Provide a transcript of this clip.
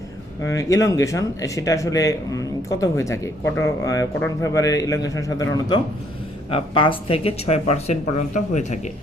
Elongation সেটা আসলে কত হয়ে থাকে? কটন ফাইবারের ইলংগেশন সাধারণত 5 থেকে 6% পর্যন্ত হয়ে থাকে।